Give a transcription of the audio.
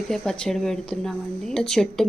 పచ్చడి పెడుతున్నామండి. చెట్టు.